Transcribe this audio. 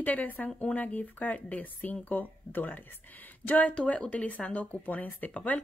Y te regresan una gift card de $5. Yo estuve utilizando cupones de papel.